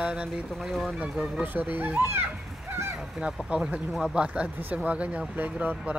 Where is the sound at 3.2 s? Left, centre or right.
Centre.